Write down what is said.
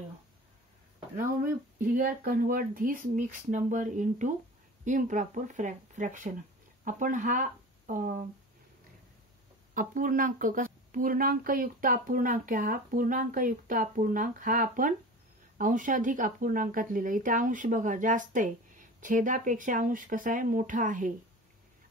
Now we here convert this mixed number into improper fraction. आपण हा अपूर्णांक, पूर्णांकयुक्त अपूर्णांक, हा पूर्णांकयुक्त अपूर्णांक हा आपण अंशाधिक अपूर्णांकात लिहिला. इथे अंश बघा जास्त आहे, छेदापेक्षा अंश कसा आहे? मोठा आहे.